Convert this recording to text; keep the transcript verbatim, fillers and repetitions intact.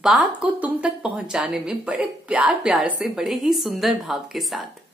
बात को तुम तक पहुंचाने में बड़े प्यार प्यार से, बड़े ही सुंदर भाव के साथ।